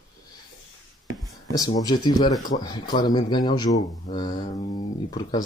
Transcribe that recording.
É assim, o objetivo era claramente ganhar o jogo. E por acaso.